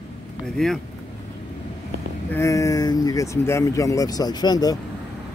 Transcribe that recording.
Right here. And you get some damage on the left side fender.